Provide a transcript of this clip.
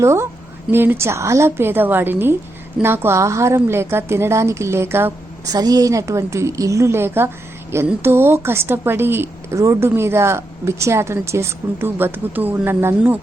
నేను చాలా పేదవాడిని. నాకు ఆహారం లేక, తినడానికి లేక, సరి అయినటువంటి ఇల్లు లేక ఎంతో కష్టపడి రోడ్డు మీద భిక్షాటన చేసుకుంటూ బతుకుతూ ఉన్న నన్ను.